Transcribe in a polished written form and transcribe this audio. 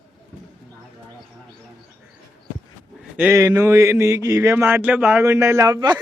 ఏ నువ్వు నీకు ఇవే మాటలే బాగుండాలి అబ్బా.